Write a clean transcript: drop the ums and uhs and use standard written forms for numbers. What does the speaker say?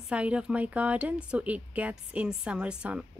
Side of my garden, so it gets in summer sun.